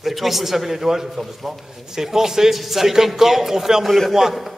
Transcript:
C'est quand vous avez les doigts, je vais faire doucement. C'est penser, c'est comme quand on ferme le poing.